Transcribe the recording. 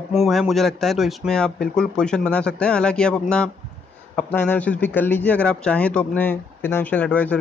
Move है मुझे लगता है, तो इसमें आप बिल्कुल पोजीशन बना सकते हैं। हालांकि आप अपना एनालिसिस भी कर लीजिए, अगर आप चाहें तो अपने फिनेंशियल एडवाइज़र।